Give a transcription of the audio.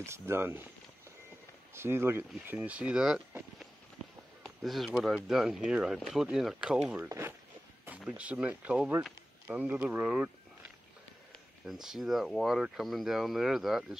It's done. See, look at, can you see that? This is what I've done here. I put in a culvert, a big cement culvert under the road. And see that water coming down there? That is